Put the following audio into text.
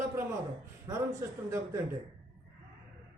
ప్రమాదం, నరం సిస్టమ్ దెబ్బతింటే.